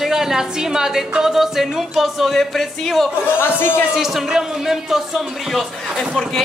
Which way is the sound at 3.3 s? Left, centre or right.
Left.